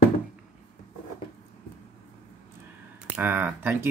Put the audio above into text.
Thank you.